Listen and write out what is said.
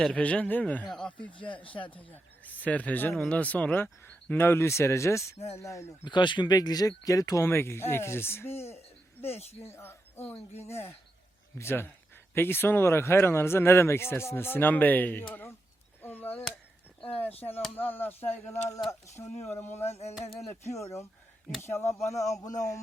Serpeceksin değil mi? He, hafifçe serpeceğim. Serpeceksin. Aynen. Ondan sonra naylonu sereceğiz. Ne naylon. Birkaç gün bekleyecek. Gelip tohumu ekeceğiz. Bir 5 gün, 10 gün he. Güzel. Peki son olarak hayranlarınıza ne demek istersiniz Sinan Bey? Diyorum. Onları selamlarla, saygılarla sunuyorum. Onların ellerinden öpüyorum. İnşallah bana abone olmayı.